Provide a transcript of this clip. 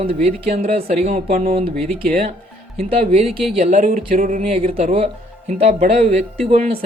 ಒಂದು ವೇದಿಕೆ ಅಂದ್ರೆ ಸರಿಗಮಪ ಅನ್ನೋ ಒಂದು ವೇದಿಕೆ. ಇಂಥ ವೇದಿಕೆಗೆ ಎಲ್ಲರೂ ಇವ್ರು ಚಿರಋಣಿ ಆಗಿರ್ತಾರೋ. ಇಂಥ ಬಡ ವ್ಯಕ್ತಿಗಳನ್ನ.